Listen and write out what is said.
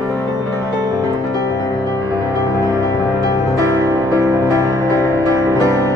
(no speech)